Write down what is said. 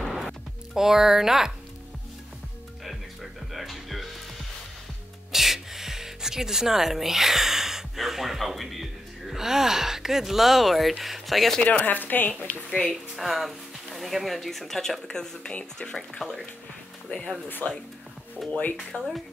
Or not. I didn't expect them to actually do it. Scared the snot out of me. Fair point of how windy it is here. Ah, good Lord. So I guess we don't have to paint, which is great. I think I'm going to do some touch-up because the paint's different colors. So they have this like white color.